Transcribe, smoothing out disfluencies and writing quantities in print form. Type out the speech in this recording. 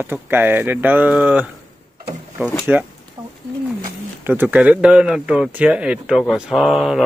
Tug kais dawb dawb rau thiab. Rau tus kais dawb dawb no rau thiab es rau kom txhob.